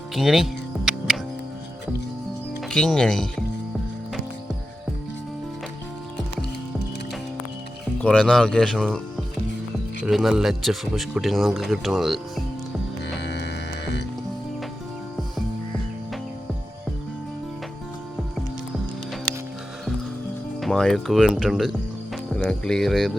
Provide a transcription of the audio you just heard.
കിങ്ങിണി കിങ്ങിണി. കുറേ നാൾക്ക് ശേഷമാണ് ഒരു നല്ല HF പശുക്കുട്ടീനെ നമുക്ക് കിട്ടുന്നത്. മായൊക്കെ വീണിട്ടുണ്ട്, എല്ലാം ക്ലിയർ ചെയ്ത്.